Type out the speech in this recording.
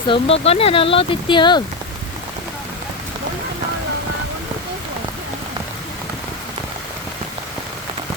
Xov npau kob nag no loj tiag tiag.